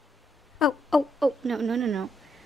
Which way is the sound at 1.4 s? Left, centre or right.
Right.